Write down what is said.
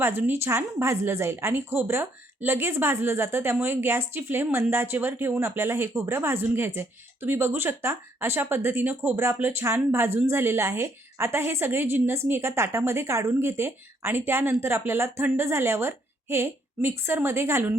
बाजूंनी छान भाजलं जाईल आणि खोबरं लगेच भाजलं जातं, त्यामुळे गॅसची फ्लेम मंद आचेवर ठेवून आपल्याला हे खोबरं भाजून घ्यायचं आहे. तुम्ही बघू शकता अशा पद्धतीनं खोबरं आपलं छान भाजून झालेलं आहे. आता हे सगळे जिन्नस मी एका ताटामध्ये काढून घेते आणि त्यानंतर आपल्याला थंड झाल्यावर हे मिक्सरमध्ये घालून.